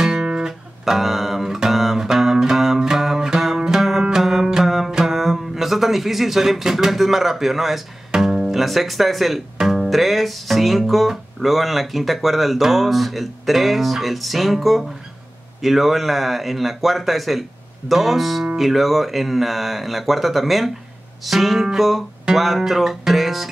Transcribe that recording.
Pam, pam, pam, pam, pam, pam, pam, pam, pam, pam. No está tan difícil, simplemente es más rápido, ¿no? En la sexta es el 3, 5, luego en la quinta cuerda el 2, el 3, el 5, y luego en la cuarta es el 2, y luego en la cuarta también 5, 4, 3.